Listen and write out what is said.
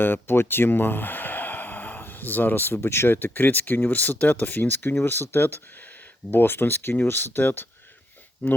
Потім, зараз, вибачайте, Критський університет, Афінський університет, Бостонський університет. Ну,